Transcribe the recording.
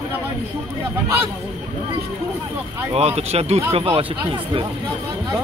O, to trzeba dudka wołać jak nic, ty.